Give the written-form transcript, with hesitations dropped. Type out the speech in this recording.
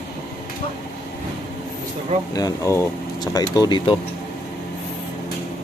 Yan, oo. Tsaka ito dito.